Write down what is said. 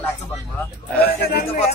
लाग्छ भन्नुभयो।